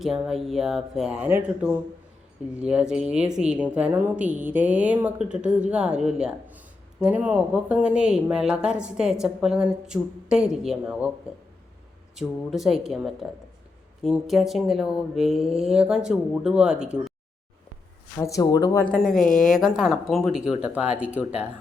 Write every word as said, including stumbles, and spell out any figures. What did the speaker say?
വയ്യ. ഫാനിട്ടിട്ടും ഇല്ല. ചെറിയ സീലിംഗ് ഫാനൊന്നും തീരെ നമുക്ക് ഇട്ടിട്ട് ഒരു കാര്യമില്ല. ഇങ്ങനെ മുഖമൊക്കെ ഇങ്ങനെ മിളകരച്ച് തേച്ച പോലെ ഇങ്ങനെ ചുട്ടരിക്കുക മുഖമൊക്കെ, ചൂട് സഹിക്കാൻ പറ്റാത്ത. എനിക്കാച്ചെങ്കിലോ വേഗം ചൂട് ബാധിക്കും. ആ ചൂട് പോലെ തന്നെ വേഗം തണുപ്പും പിടിക്കും കേട്ടോ, ബാധിക്കും കേട്ടോ.